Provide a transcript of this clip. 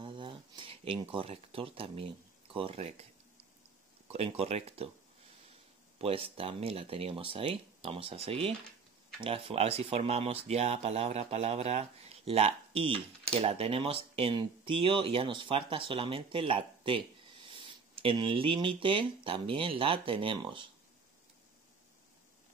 En corrector también. En correcto. Pues también la teníamos ahí. Vamos a seguir. A ver si formamos ya palabra a palabra la I, que la tenemos en tío, y ya nos falta solamente la T. En límite también la tenemos.